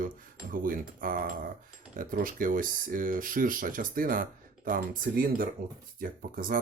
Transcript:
Гвинт, а трошки ось ширша частина, там циліндр, от як показати.